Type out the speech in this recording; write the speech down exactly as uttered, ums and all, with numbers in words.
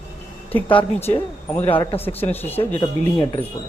ঠিক তার নিচে আমাদের আরেকটা সেকশন এসেছে, যেটা বিলিং অ্যাড্রেস বলে।